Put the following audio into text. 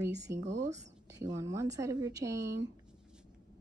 3 singles, 2 on one side of your chain,